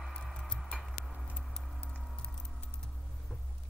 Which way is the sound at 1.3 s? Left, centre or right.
Centre.